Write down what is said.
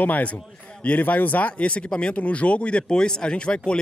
Maislon. E ele vai usar esse equipamento no jogo e depois a gente vai colher.